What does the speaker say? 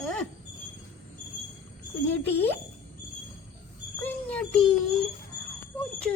Kunjutty, Kunjutty.